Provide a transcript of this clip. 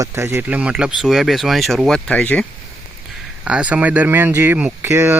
થાય છે, એટલે મતલબ સોયા બેસવાની શરૂઆત થાય છે. આ સમય દરમિયાન જે મુખ્ય